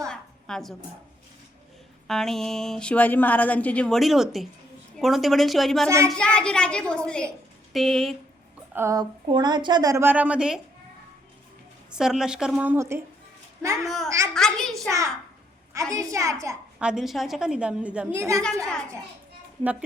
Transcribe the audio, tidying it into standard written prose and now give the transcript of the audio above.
आजोबा. आणि शिवाजी महाराजांचे जे वडील होते, कोण होते वडील शिवाजी महाराजांचे? शहाजीराजे भोसले. ते कोणाच्या दरबारामध्ये सरलष्कर म्हणून होते? मॅम, आदिलशाह, आदिलशहाच्या. आदिलशहाच्या का निजाम? निजामशहा. नक्की.